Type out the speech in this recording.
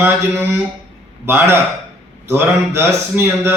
સમાજનું બાળક ધોરણ 10ની અંદર.